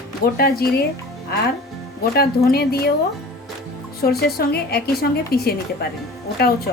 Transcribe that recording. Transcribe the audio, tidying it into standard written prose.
গোটা জিরে আর গোটা ধনে দিয়েও সর্ষের সঙ্গে একই সঙ্গে পিষে নিতে পারেন, ওটাও চলে।